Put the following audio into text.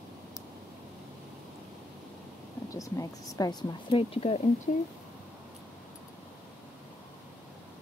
That just makes a space for my thread to go into.